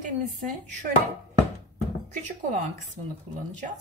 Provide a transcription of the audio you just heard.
Rendemizin şöyle küçük olan kısmını kullanacağız.